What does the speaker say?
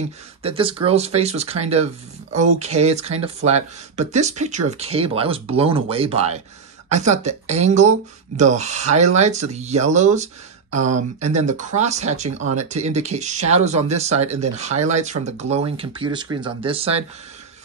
That this girl's face was kind of okay, it's kind of flat, but this picture of Cable, I was blown away by. I thought the angle, the highlights of the yellows, and then the cross-hatching on it to indicate shadows on this side and then highlights from the glowing computer screens on this side.